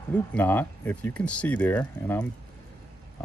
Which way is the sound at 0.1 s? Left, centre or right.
Centre.